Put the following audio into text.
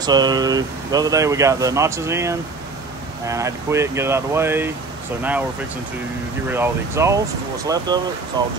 So the other day we got the notches in and I had to quit and get it out of the way. So now we're fixing to get rid of all the exhaust, what's left of it. It's all